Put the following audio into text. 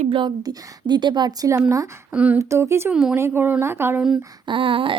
Blog দিতে পারছিলাম না। তো কিছু মনে করো না, কারণ।